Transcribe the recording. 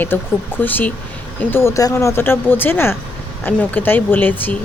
তো খুব খুশি, কিন্তু ও তো এখন অতটা বোঝে না, আমি ওকে তাই বলেছি।